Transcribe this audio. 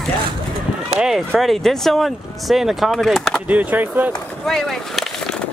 Hey, Freddie, didn't someone say in the comment that you should do a tray flip? Wait, wait.